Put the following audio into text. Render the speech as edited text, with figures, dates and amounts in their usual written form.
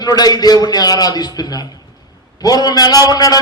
దేవుణ్ణి ఆరాధిస్తున్నాడు. పూర్వం ఎలా ఉన్నాడు?